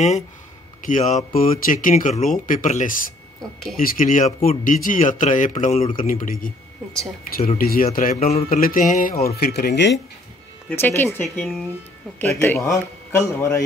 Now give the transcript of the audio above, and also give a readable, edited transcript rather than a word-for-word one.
कि आप check in कर लो पेपरलेस। ओके। इसके लिए आपको डीजी यात्रा ऐप डाउनलोड करनी पड़ेगी। अच्छा, चलो डीजी यात्रा ऐप डाउनलोड कर लेते हैं और फिर करेंगे check in. Check in, ताकि वहाँ कल हमारा।